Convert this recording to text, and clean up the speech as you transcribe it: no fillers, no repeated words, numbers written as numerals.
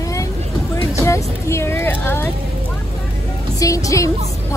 And we're just here at St. James.